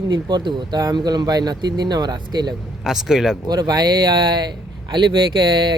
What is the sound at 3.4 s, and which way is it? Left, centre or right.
Speech, right.